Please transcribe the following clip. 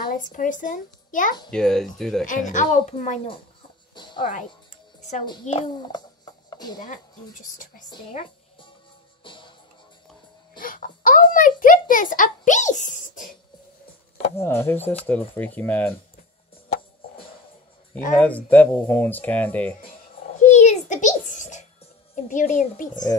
Alice person, yeah? Yeah, you do that, Candy. And I'll open my normal. Alright, so you do that. You just press there. Oh my goodness, a beast! Oh, who's this little freaky man? He has devil horns, Candy. He is the beast in Beauty and the Beast. Yeah.